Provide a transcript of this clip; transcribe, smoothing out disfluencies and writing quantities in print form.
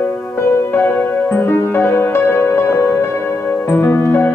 (no speech)